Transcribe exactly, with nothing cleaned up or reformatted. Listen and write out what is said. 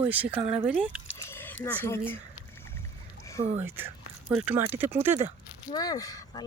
ওই সে কাঁকড়া বেরিয়ে না। ওই তো, ওর একটু মাটিতে পুঁতে দাও। না।